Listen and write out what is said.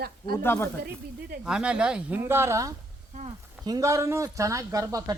ಉದ್ದ ಬರ್ತೈತಿ. ಗರಿ ಬಿದ್ದಿದೆ. ಆಮೇಲೆ ಹಿಂಗಾರನು ಚೆನ್ನಾಗಿ ಗರ್ಭ.